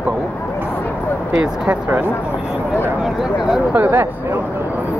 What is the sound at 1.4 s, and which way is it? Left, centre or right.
Speech, right.